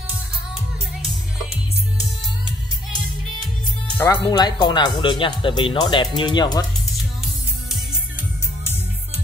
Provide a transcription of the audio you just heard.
Các bác muốn lấy con nào cũng được nha, tại vì nó đẹp như nhau hết.